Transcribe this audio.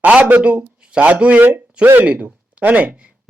આ બધું સાધુએ જોઈ લીધું અને